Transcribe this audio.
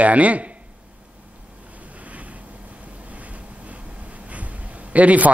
Bene. E rifà.